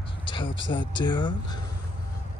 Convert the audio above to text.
Taps that down.